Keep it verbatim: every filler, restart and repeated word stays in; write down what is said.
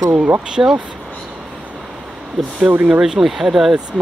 Rock shelf. The building originally had a